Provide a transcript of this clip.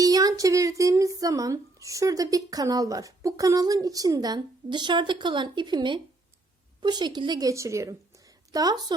Yan çevirdiğimiz zaman şurada bir kanal var. Bu kanalın içinden dışarıda kalan ipimi bu şekilde geçiriyorum. Daha sonra